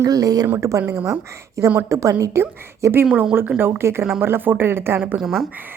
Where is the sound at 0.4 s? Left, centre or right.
Right.